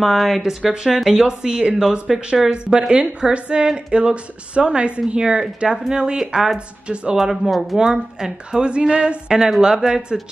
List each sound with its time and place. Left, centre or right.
0.0 s a woman's voice: centre